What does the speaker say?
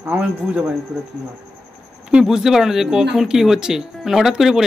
আমি বুঝতে পারিনি পুরো কী হয়। তুমি বুঝতে পারো না যে কখন কি হচ্ছে, মানে হঠাৎ করে পড়ে।